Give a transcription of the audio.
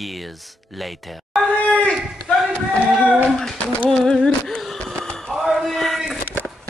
Years later. Harley! Oh my god. Harley!